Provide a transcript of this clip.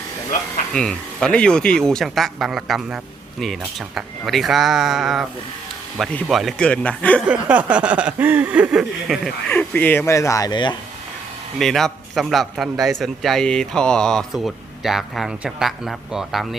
ผมรับขัด ตอนนี้อยู่ที่อู่ช่างตะบางละกำนะครับ นี่นะครับช่างตะสวัสดีครับสวัสดีบ่อยเหลือเกินนะ พี่เอไม่ได้ถ่ายเลยอะ นี่นะครับสำหรับท่านใดสนใจท่อสูตรจากทางช่างตะนะครับก็ตามนี้